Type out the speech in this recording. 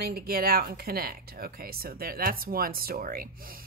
To get out and connect. Okay, so there, that's one story.